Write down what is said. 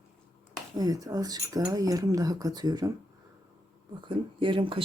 Evet, azıcık daha, yarım daha katıyorum. Bakın yarım kaşık.